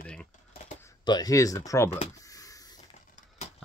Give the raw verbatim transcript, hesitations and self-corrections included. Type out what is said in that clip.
But here's the problem.